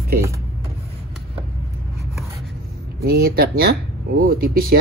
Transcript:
Oke. Ini tabnya, tipis ya.